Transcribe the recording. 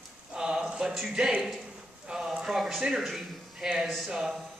But to date, Progress Energy has